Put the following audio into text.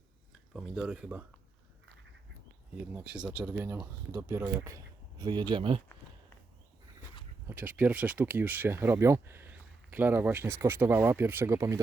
Pomidory chyba jednak się zaczerwienią dopiero jak wyjedziemy. Chociaż pierwsze sztuki już się robią. Klara właśnie skosztowała pierwszego pomidora.